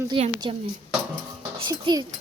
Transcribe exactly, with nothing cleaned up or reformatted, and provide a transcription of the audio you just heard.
Yapacağım ben. Siktir.